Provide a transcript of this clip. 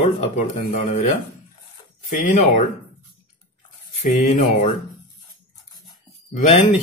അപ്പോൾ എന്താണ് വരിക? Phenol when